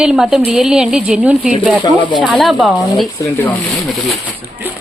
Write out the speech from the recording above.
మాత్రం రియల్లీ అండి, genuine feedback, చాలా బాగుంది. ఎక్సలెంట్ గా ఉంటుంది మెటీరియల్ వచ్చేసరికి.